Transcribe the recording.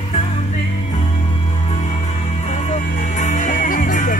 Também.